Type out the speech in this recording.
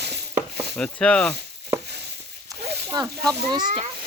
বুঝছো? হ্যাঁ, সব দোষটা।